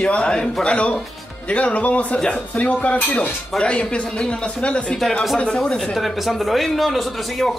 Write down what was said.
Aló. Llegaron, los vamos a salimos a buscar al tiro. Ya ahí empiezan los himnos nacionales, así que apúrense, apúrense. Están empezando los himnos, nosotros seguimos.